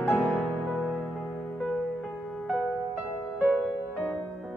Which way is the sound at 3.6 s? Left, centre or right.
Centre.